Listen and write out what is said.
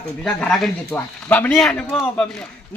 तुझ्या घराकडे देतो आज. बामण्या नको बामण्या.